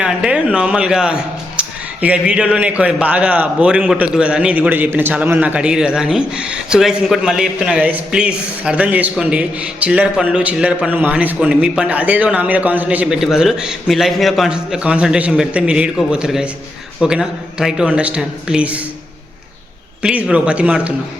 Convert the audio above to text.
అంటే నార్మల్గా ఇక వీడియోలోనే బాగా బోరింగ్ కొట్టొద్దు కదా అని ఇది కూడా చెప్పిన, చాలామంది నాకు అడిగారు కదా అని. సో గైస్, ఇంకోటి మళ్ళీ చెప్తున్నా గైస్, ప్లీజ్ అర్థం చేసుకోండి. చిల్లర పనులు మానేసుకోండి. మీ పని అదేదో నా మీద కాన్సన్ట్రేషన్ పెట్టే బదులు మీ లైఫ్ మీద కాన్సన్ట్రేషన్ పెడితే మీరు ఏడుకోపోతారు గైస్, ఓకేనా? Try to understand please please bro, బతిమాడుతున్నా.